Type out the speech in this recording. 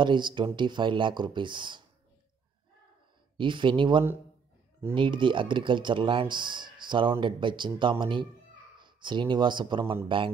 Is 25 lakh rupees. If anyone need the agriculture lands surrounded by Chintamani, Srinivasapuram and